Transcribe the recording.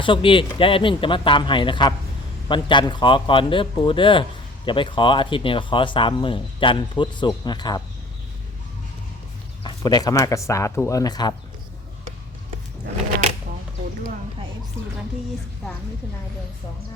โชคดีเดี๋ยวแอดมินจะมาตามให้นะครับ วันจันทร์ขอก่อนเด้อปูเด้อจะไปขออาทิตย์นี้ก็ขอ3มื้อจันทร์พุธศุกร์นะครับ ผู้ใดเข้ามากับสาธุเอานะครับ ตำราของปู่ด้วงค่ะ FC วันที่ 23 มิถุนายน